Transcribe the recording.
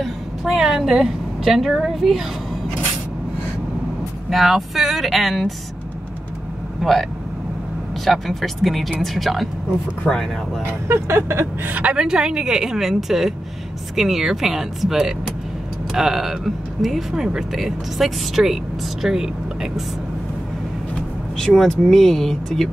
Plan the gender reveal. Now food and what? Shopping for skinny jeans for John. Oh, for crying out loud. I've been trying to get him into skinnier pants, but maybe for my birthday. Just like straight legs. She wants me to get